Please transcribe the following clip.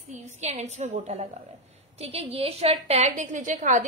Sleeves के ends में गोटा लगा हुआ है, ठीक है। ये शर्ट टैग देख लीजिए, खादी।